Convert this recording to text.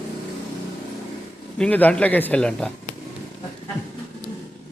ఇంక దాంట్లోకి వేసేయాలంట.